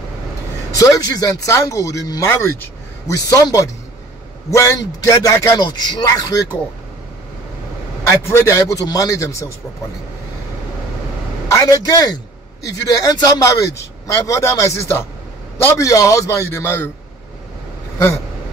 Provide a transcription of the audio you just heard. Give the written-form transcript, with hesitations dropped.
So if she's entangled in marriage with somebody when get that kind of track record, I pray they are able to manage themselves properly. And again, if you dey enter marriage, my brother, my sister, that be your husband you dey marry.